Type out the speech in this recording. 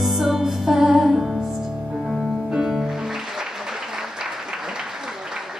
So fast.